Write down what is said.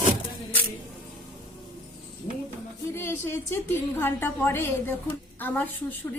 ফিরে এসেছি 3 ঘন্টা পরে। দেখুন আমার সুরসুরি।